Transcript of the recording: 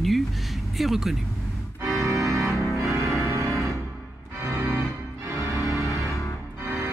Et reconnu.